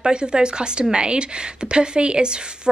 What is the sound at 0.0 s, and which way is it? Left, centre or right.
Speech, right.